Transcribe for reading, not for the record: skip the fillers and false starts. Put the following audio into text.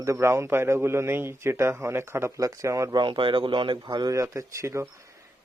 Brown পায়রাগুলো নেই, যেটা অনেক খারাপ লাগছে আমার। ব্রাউন পায়রাগুলো অনেক ভালো জাতের ছিল।